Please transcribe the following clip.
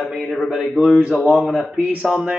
I mean everybody glues a long enough piece on there.